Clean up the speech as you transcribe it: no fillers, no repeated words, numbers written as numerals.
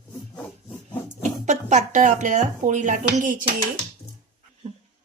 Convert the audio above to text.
इतपत पातळ आपल्याला पोळी लाटून घ्यायची आहे.